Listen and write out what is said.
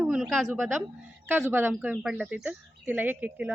म्हणून काजू बदाम कमी पडला तिथं, तिला 1-1 किलो.